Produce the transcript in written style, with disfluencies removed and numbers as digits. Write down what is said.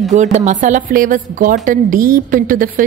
Good. The masala flavors gotten deep into the fish.